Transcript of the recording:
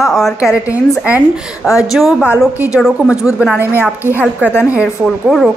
और केराटिन्स एंड जो बालों की जड़ों को मजबूत बनाने में आपकी हेल्प करता है, हेयर फॉल को रोक।